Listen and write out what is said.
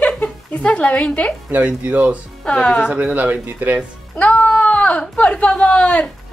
¿Esta es la 20? La 22. La que estás abriendo la 23. ¡No! ¡Por favor!